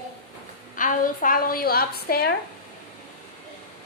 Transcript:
I will follow you upstairs.